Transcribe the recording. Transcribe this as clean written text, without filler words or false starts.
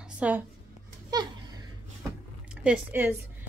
So yeah, this is